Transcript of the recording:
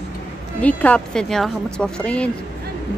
Les capes ثاني راهم متوفرين.